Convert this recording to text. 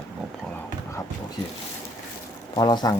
งบของเรานะครับ โอเค พอเราสั่ง